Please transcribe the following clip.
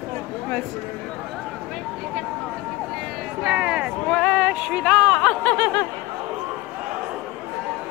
Vas-y. Ouais, je suis là.